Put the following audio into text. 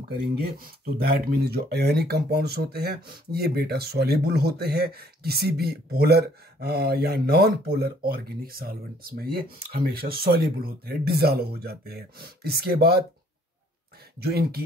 करेंगे तो that means जो आयोनिक कंपाउंड्स होते हैं ये बेटा सॉल्युबल होते हैं किसी भी पोलर या non polar organic solvents में, ये हमेशा सॉल्युबल होते हैं, डिजॉल्व हो जाते हैं। इसके बाद जो इनकी